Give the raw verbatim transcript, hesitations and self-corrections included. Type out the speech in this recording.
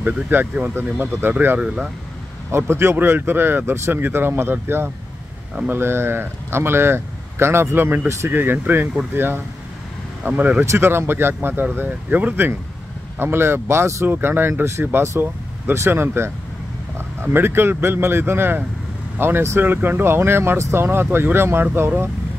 ಬೆದರಿಕೆ ಆಗ್ತೀವಂತ ನಿಮ್ಮಂಥ ದಡ್ರು ಯಾರೂ ಇಲ್ಲ. ಅವ್ರು ಪ್ರತಿಯೊಬ್ಬರು ಹೇಳ್ತಾರೆ, ದರ್ಶನ್ಗೆ ಈ ಥರ ಮಾತಾಡ್ತೀಯಾ, ಆಮೇಲೆ ಆಮೇಲೆ ಕನ್ನಡ ಫಿಲಮ್ ಇಂಡಸ್ಟ್ರಿಗೆ ಎಂಟ್ರಿ ಹೆಂಗೆ ಕೊಡ್ತೀಯಾ, ಆಮೇಲೆ ರಚಿತಾ ರಾಮ್ ಬಗ್ಗೆ ಯಾಕೆ ಮಾತಾಡಿದೆ, ಎವ್ರಿಥಿಂಗ್. ಆಮೇಲೆ boss, Kannada industry boss Darshan ಅಂತೆ, ಮೆಡಿಕಲ್ ಬೇಲ್ ಮೇಲೆ ಇದ್ದಾನೆ, ಅವನ ಹೆಸರು ಹೇಳ್ಕೊಂಡು ಅವನೇ ಮಾಡಿಸ್ತಾವನೋ ಅಥವಾ ಇವರೇ ಮಾಡ್ತಾವ್ರೋ.